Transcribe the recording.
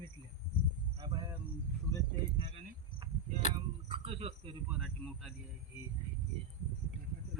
भेटल्या काय बाया सुरतच्या इथे आहे का नाही, त्या कशी असते रे पराठी मोठाली आहे, हे आहे, ते आहे.